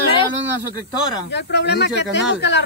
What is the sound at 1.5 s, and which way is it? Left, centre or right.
Speech, left.